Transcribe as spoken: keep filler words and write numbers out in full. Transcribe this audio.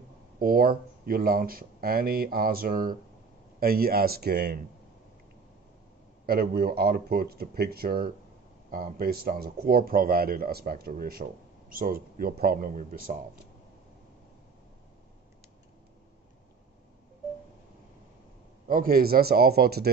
or you launch any other N E S game, it will output the picture, uh, based on the core provided aspect ratio. So your problem will be solved. Okay, that's all for today.